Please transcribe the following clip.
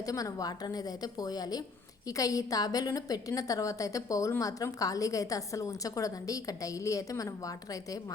అయితే మనం వాటర్ అనేది అయితే పోయాలి. ఇక ఈ తాబేలును పెట్టిన తర్వాత అయితే బౌల్ మాత్రం ఖాళీగా అయితే అస్సలు ఉంచకూడదండి. ఇక డైలీ అయితే మనం వాటర్ అయితే.